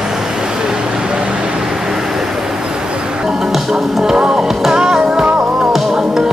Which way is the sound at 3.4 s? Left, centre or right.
Centre.